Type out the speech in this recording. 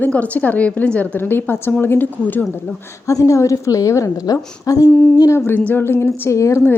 കുറച്ച് കറിവേപ്പിലയും ചേർത്തിട്ടുണ്ട്. ഈ പച്ചമുളകിന്റെ കുരു ഉണ്ടല്ലോ, അതിന്റെ ആ ഒരു ഫ്ലേവർ ഉണ്ടല്ലോ, അതിങ്ങനെ ആ ബ്രിഞ്ചോളിൽ ഇങ്ങനെ ചേർന്ന്.